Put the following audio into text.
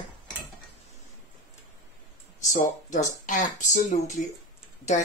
So there's absolutely, that